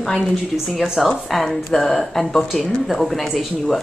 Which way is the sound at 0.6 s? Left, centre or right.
Centre.